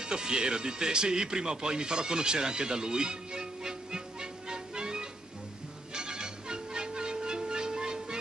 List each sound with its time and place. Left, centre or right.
0.0 s speech: right
5.9 s music: right